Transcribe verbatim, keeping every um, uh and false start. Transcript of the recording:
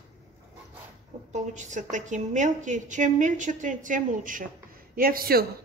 Вот получится такие мелкие. Чем мельче, тем лучше. Я все.